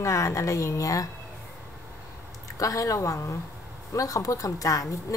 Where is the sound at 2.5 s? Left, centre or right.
Left.